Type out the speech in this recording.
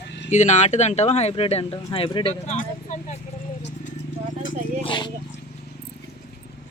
ఇది నాటుది అంటావా, హైబ్రిడ్ అంటావా? హైబ్రిడే కదా. కాటన్స్ అయ్యే.